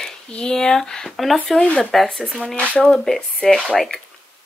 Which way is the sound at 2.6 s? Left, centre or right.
Left.